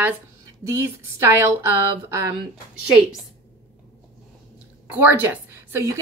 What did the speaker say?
These style of shapes. Gorgeous. So you can